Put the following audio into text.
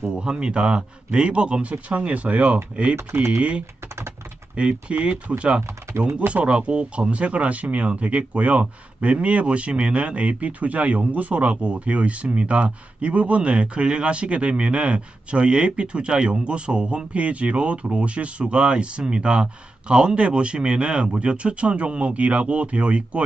합니다. 네이버 검색창에서요, AP 투자 연구소라고 검색을 하시면 되겠고요. 맨 위에 보시면은 AP투자연구소라고 되어 있습니다. 이 부분을 클릭하시게 되면은 저희 AP투자연구소 홈페이지로 들어오실 수가 있습니다. 가운데 보시면은 무료 추천 종목이라고 되어 있고요.